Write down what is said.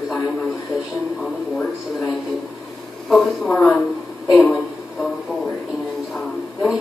Resign my position on the board so that I could focus more on family going forward. And then we